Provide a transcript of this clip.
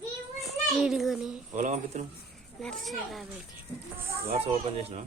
ఇదిగోని. ఎవరు పంపుతున్నావు? నర్సరాబాయికి. WhatsApp open చేసినా?